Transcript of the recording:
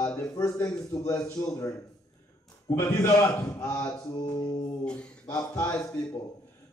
The first thing is to bless children, Kubatiza watu. To baptize people.